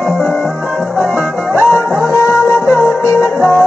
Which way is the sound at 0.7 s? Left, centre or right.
Left.